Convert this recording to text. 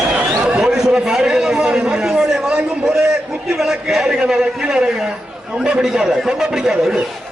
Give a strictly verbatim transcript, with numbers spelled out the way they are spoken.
போலீஸ்ல வேலம்மாள் மருத்துவமனை வழங்கும் ஒரு குத்து விளக்கு. கீழே இறங்குங்க. ரொம்ப பிடிக்காத, ரொம்ப பிடிக்காத, விடு.